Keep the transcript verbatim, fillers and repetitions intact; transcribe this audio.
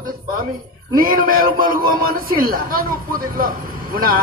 ಸ್ವಾಮಿ, ನೀನು ಮೇಲು ಮಲಗುವ ಮನಸ್ಸಿಲ್ಲ. ನಾನು ಒಪ್ಪುವುದಿಲ್ಲ. ಗುಣ.